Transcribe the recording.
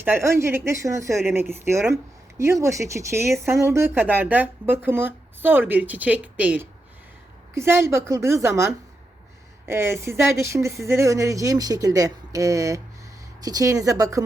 Öncelikle şunu söylemek istiyorum. Yılbaşı çiçeği sanıldığı kadar da bakımı zor bir çiçek değil. Güzel bakıldığı zaman sizler de şimdi sizlere önereceğim şekilde çiçeğinize bakım